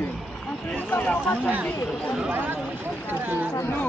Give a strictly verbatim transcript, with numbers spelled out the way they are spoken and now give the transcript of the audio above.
Nu.